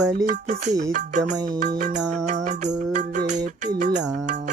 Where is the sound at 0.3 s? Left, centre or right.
Right.